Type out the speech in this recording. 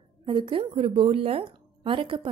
அதுக்கு ஒரு பவுலில் அரை கப்.